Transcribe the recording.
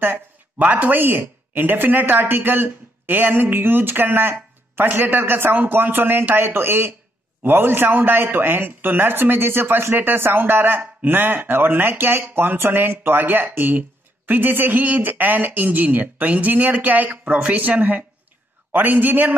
है। बात वही है, indefinite article A N use करना है। फर्स्ट लेटर का साउंड कॉन्सोनेंट आए तो ए, वाउल साउंड आए तो एन। तो नर्स में जैसे first letter sound आ रहा है न, और न क्या है कॉन्सोनेंट, तो आ गया ए। फिर जैसे he is an engineer, तो इंजीनियर क्या एक प्रोफेशन है, और इंजीनियर।